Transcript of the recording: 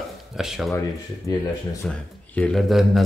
Əşyalar yerləşmək üçün yerlər də.